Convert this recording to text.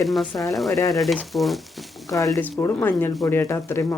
മസാല ഒരു അര ടീസ്പൂണും കാൽ ടീസ്പൂണും മഞ്ഞൾപ്പൊടിയായിട്ട് അത്രയും.